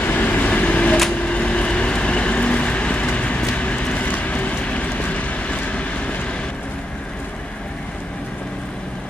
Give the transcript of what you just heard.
(no speech)